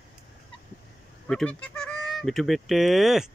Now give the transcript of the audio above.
مٹھو، مٹھو بیٹے۔